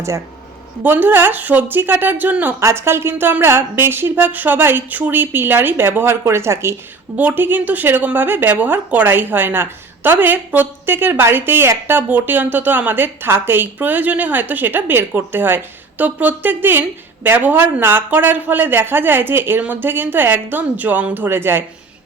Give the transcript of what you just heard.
যাক। বন্ধুরা, সবজি কাটার জন্য আজকাল কিন্তু আমরা বেশিরভাগ সবাই ছুরি পিলারই ব্যবহার করে থাকি, বটি কিন্তু সেরকমভাবে ব্যবহার করাই হয় না। তবে প্রত্যেকের বাড়িতেই একটা বটি অন্তত আমাদের থাকেই, প্রয়োজনে হয়তো সেটা বের করতে হয়। তো প্রত্যেক দিন ব্যবহার না করার ফলে দেখা যায় যে এর মধ্যে কিন্তু একদম জং ধরে যায়।